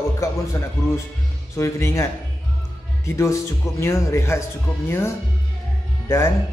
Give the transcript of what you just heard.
Workout pun susah nak kurus. So you kena ingat, tidur secukupnya, rehat secukupnya dan